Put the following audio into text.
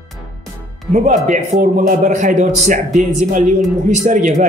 Mbappe Formula 1 haydovchisi, Benzema Lyon muxlislariga va.